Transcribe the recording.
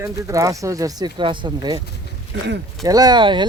Cross, Jersey cross ಅಂದರೆ ಎಲ್ಲ.